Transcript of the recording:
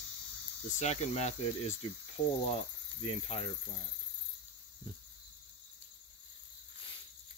The second method is to pull up the entire plant.